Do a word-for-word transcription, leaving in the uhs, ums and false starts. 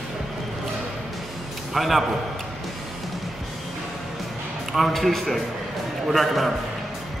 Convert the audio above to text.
Pineapple on a cheesesteak. Would recommend.